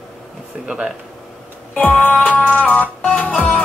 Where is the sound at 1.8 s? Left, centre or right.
Left.